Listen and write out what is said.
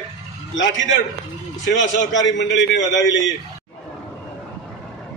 લાઠીદડ સેવા સહકારી મંડળીને વધાવી લઈએ.